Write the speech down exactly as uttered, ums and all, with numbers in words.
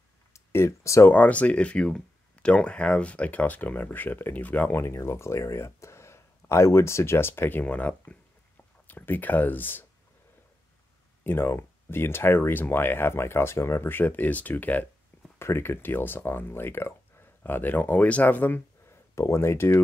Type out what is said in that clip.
It, so honestly, if you don't have a Costco membership and you've got one in your local area, I would suggest picking one up because, you know, the entire reason why I have my Costco membership is to get pretty good deals on Lego. Uh, they don't always have them, but when they do,